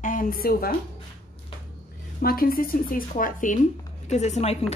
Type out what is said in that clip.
And silver. My consistency is quite thin because it's an open